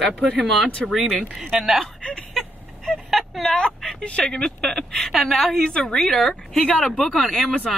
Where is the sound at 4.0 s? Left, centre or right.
Left.